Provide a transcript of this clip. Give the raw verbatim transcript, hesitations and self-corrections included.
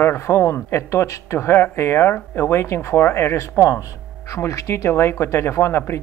Her phone attached to her ear, awaiting for a response. Šmulkštytė laiko telefoną prie.